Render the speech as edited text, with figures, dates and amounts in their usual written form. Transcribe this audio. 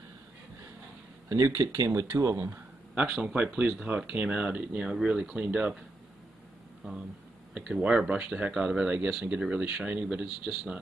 The new kit came with two of them. Actually, I'm quite pleased with how it came out. It, you know, really cleaned up. I could wire brush the heck out of it, I guess, and get it really shiny, but it's just not.